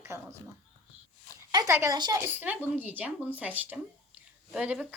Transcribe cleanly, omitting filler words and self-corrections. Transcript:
Bakalım o zaman. Evet arkadaşlar, üstüme bunu giyeceğim. Bunu seçtim. Böyle bir